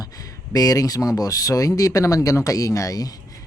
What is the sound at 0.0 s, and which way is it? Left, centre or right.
Speech, left.